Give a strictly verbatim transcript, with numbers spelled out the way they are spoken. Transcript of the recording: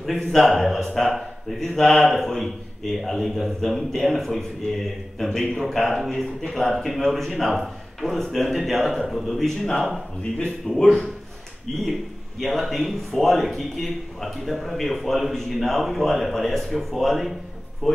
Revisada, ela está revisada, foi, eh, além da revisão interna, foi eh, também trocado esse teclado que não é original. O restante dela está todo original, inclusive estojo, e, e ela tem um fole aqui que aqui dá para ver o fole original e olha, parece que o fole foi